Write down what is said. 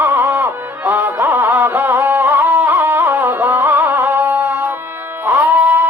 (no speech)